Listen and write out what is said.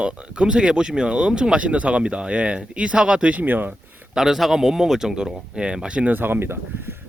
검색해 보시면 엄청 맛있는 사과입니다. 예, 이 사과 드시면 다른 사과 못 먹을 정도로, 예, 맛있는 사과입니다.